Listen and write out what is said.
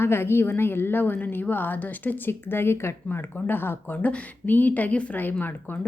ಹಾಗಾಗಿ ಇವನ್ನ ಎಲ್ಲವನ್ನು ನೀವು ಆದಷ್ಟು ಚಿಕ್ಕದಾಗಿ ಕಟ್ ಮಾಡಿಕೊಂಡು ಹಾಕ್ಕೊಂಡು ನೀಟಾಗಿ ಫ್ರೈ ಮಾಡಿಕೊಂಡು.